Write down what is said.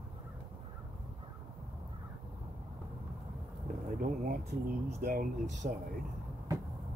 That I don't want to lose down inside.